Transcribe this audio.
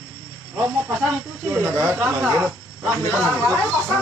Kalau mau pasang itu sih. Naga manggil. Pasang.